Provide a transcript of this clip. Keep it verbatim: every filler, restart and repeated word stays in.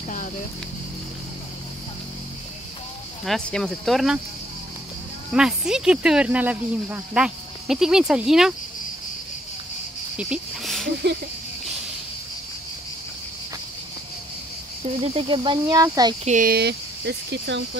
Adesso vediamo se torna. Ma sì che torna la bimba. Dai, metti il guinzaglino. Pipì. Se vedete che è bagnata e che è schizza un po'